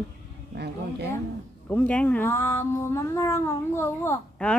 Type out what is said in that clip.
Ăn có chén. Cũng chán hả? Mua mắm nó ngon ghê quá.